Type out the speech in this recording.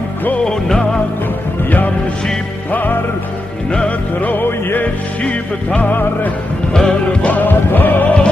Konakun, jam shqiptar në troje shqiptare. Për.